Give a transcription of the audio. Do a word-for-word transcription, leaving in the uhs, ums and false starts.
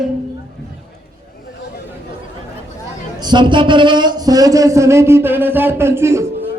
समता पर्व संयोजन समिती दोन हजार पंचवीस.